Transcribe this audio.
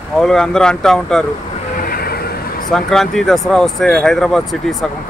మామూలుగా అందరూ అంటూ ఉంటారు, సంక్రాంతి దసరా వస్తే హైదరాబాద్ సిటీ సగం.